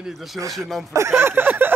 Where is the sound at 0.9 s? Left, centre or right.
Right.